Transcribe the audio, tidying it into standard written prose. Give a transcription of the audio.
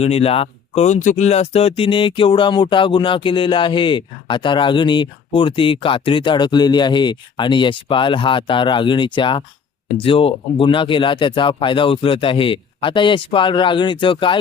रागिणीला कळून चुकलेलं असतं तिने केवढा मोठा गुन्हा केलेला आहे. आता रागिणी पुरती कात्रीत अडकलेली आहे आणि यशपाल हा आता रागिणीच्या जो गुन्हा केला त्याचा फायदा उचलत आहे. आता यशपाल रागिणीचं काय?